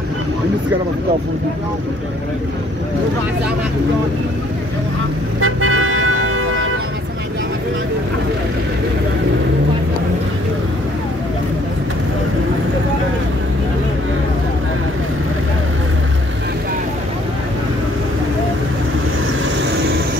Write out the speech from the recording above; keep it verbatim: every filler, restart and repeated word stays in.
Mimi sika na mafuta afundi.